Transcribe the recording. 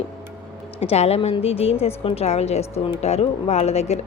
చాలామంది జీన్స్ వేసుకొని ట్రావెల్ చేస్తూ ఉంటారు. వాళ్ళ దగ్గర.